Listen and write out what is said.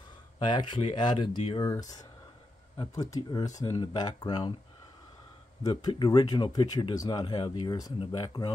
I actually added the earth. I put the earth in the background. The original picture does not have the earth in the background.